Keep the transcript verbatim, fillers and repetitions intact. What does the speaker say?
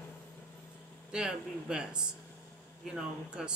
That'll be best, you know, because.